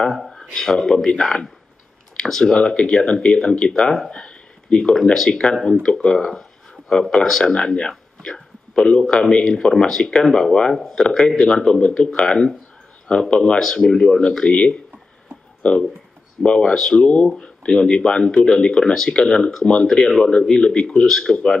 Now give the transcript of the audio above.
Pembinaan. Segala kegiatan-kegiatan kita dikoordinasikan untuk pelaksanaannya. Perlu kami informasikan bahwa terkait dengan pembentukan pengawas pemilu di luar negeri, Bawaslu dengan dibantu dan dikoordinasikan dengan Kementerian Luar Negeri, lebih khusus kepada